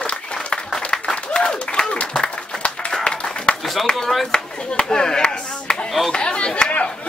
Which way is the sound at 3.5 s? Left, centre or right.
Left.